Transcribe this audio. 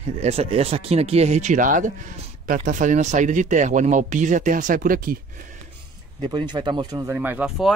Essa quina aqui é retirada pra tá fazendo a saída de terra. O animal pisa e a terra sai por aqui. Depois a gente vai tá mostrando os animais lá fora.